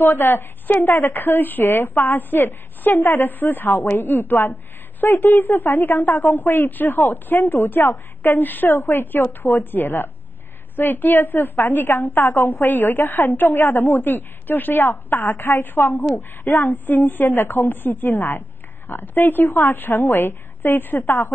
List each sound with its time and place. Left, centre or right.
0.0 s a woman's voice: left
8.6 s a woman's voice: left
8.9 s a woman's voice: left
19.4 s a woman's voice: left
19.7 s a woman's voice: left